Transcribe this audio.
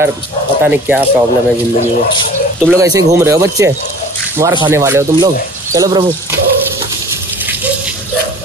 यार पता नहीं क्या प्रॉब्लम है ज़िंदगी में। तुम लोग ऐसे ही घूम रहे हो बच्चे, मार खाने वाले हो तुम लोग। चलो प्रभु।